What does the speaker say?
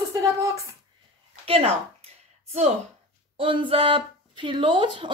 Ist in der Box. Genau. So, unser Pilot.